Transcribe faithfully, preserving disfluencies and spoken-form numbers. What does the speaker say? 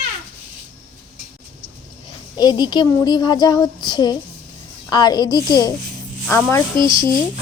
এদিকে মুড়ি ভাজা হচ্ছে, আর এদিকে আমার পিসি।